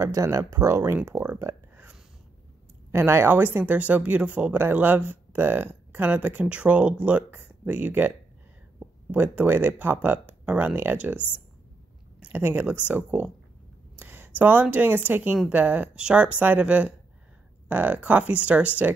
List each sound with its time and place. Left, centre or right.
0.0 s speech: right
12.2 s speech: right